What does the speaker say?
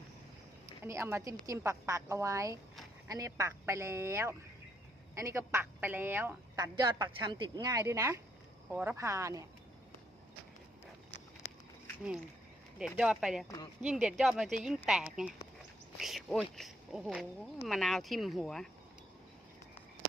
อันนี้เอามาจิ้มจิ้มปักปักเอาไว้ อันนี้ปักไปแล้ว อันนี้ก็ปักไปแล้ว ตัดยอดปักชำติดง่ายด้วยนะโหระพาเนี่ย นี่เด็ดยอดไปเนี่ยยิ่งเด็ดยอดมันจะยิ่งแตกไง โอ้ย โอ้โหมะนาวทิ่มหัว